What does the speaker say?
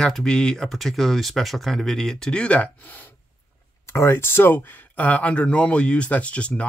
Have to be a particularly special kind of idiot to do that. All right, so under normal use, that's just not